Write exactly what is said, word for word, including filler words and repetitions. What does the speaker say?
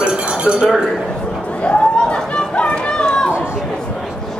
The third.